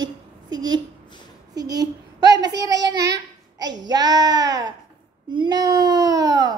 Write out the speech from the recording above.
Sige. Sige. Hoy, masira yan ha. Ay, no.